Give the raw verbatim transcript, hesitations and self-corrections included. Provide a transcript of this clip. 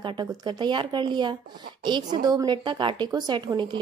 आटा गूंथ कर तैयार कर लिया। एक से दो मिनट तक आटे को सेट होने के लिए।